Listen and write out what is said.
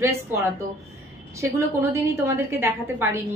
Dress পরাতো, সেগুলো কোনোদিনই তোমাদেরকে দেখাতে পারিনি।